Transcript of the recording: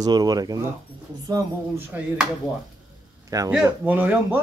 Zo'ri bor ekanda. Xursand bo'g'ilishgan yeriga bor. Kami bor. Mana ham bor.